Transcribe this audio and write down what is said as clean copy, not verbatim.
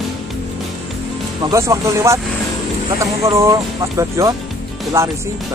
Monggo sewaktu lewat ketemu karo Mas Bagio dilarisi.